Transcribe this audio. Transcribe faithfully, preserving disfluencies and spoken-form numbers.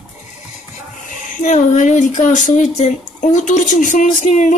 Evo ga, ljudi, kao što vidite, ovu turu ćemo samo da snimamo.